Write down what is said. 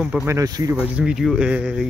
Bei mein neues Video, bei diesem Video.